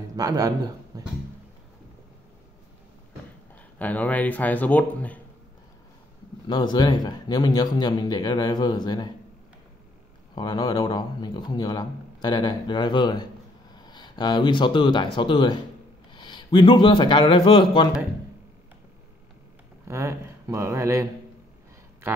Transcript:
Mãi mới ấn được. Đây, nó verify robot này. Nó ở dưới này phải, nếu mình nhớ không nhầm mình để cái driver ở dưới này, hoặc là nó ở đâu đó mình cũng không nhớ lắm. Đây đây đây, driver này. Win 64 tải 64 này. Windows chúng ta phải cài driver còn đấy. Đấy, mở cái này lên.